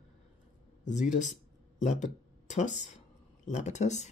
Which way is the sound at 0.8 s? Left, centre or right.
Left.